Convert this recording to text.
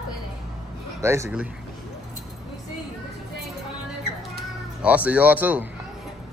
Basically. We see you. What you change? I see y'all too.